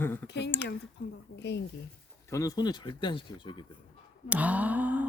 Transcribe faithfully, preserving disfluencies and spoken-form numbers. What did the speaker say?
개인기 연습한다고. 개인기. 저는 손을 절대 안 시켜요, 저기들은. 아.